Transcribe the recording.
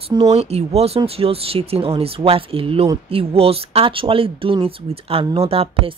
Knowing he wasn't just cheating on his wife alone, he was actually doing it with another person.